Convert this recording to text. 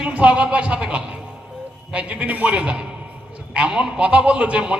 শওকত ভাইয়ের সাথে করলেন, তাই যেদিনই মরে যায় এমন কথা বললো যে মনে।